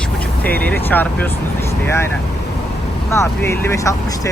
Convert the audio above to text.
5,5 TL ile çarpıyorsunuz işte yani. Ne yapıyor? 55-60.